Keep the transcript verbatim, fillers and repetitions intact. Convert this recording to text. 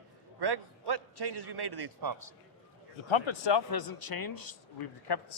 Greg, what changes have you made to these pumps? The pump itself hasn't changed. We've kept